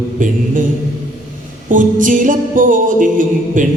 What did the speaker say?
പെണ്ണ്, ഉച്ചിലപ്പോതിയും പെണ്ണ്.